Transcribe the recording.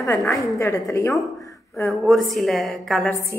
வேணால் இந்த இடத்துலையும் ஒரு சில கலர்ஸ்.